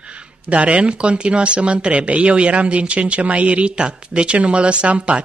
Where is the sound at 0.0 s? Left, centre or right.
Right.